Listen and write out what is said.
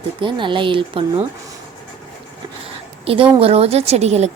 நல்லா ஹெல்ப் பண்ணும். இதை உங்கள் ரோஜா செடிகளுக்கு.